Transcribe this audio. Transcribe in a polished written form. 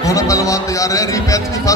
दोनों पहलवान तैयार है। रीपैच की।